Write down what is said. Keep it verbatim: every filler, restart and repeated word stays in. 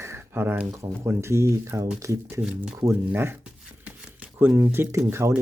พลังของคนที่เขาคิดถึงคุณนะ คุณคิดถึงเขาใน